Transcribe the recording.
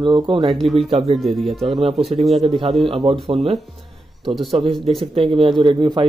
लोगों को Knightley build का अपडेट दे दिया। तो अगर मैं आपको सेटिंग में जाकर दिखा दूँ अबाउट फ़ोन में, तो दोस्तों आप देख सकते हैं कि मेरा जो Redmi 5